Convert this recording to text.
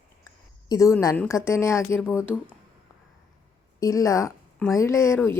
ಇದು ನನ್ನ ಕಥೆನೇ ಆಗಿರ್ಬೋದು, ಇಲ್ಲ ಮಹಿಳೆಯರು.